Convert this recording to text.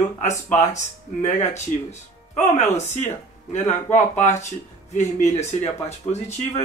as partes negativas. Ou a melancia, né, na qual a parte vermelha seria a parte positiva.